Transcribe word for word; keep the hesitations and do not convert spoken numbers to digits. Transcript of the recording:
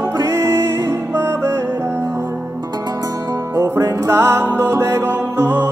Primaveral, ofrendándote con